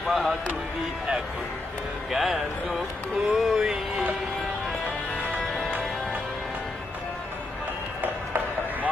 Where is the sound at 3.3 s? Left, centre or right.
Centre.